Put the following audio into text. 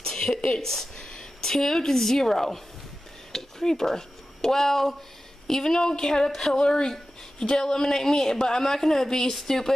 It's 2-0. Creeper. Well, even though Caterpillar, you did eliminate me, but I'm not gonna be stupid.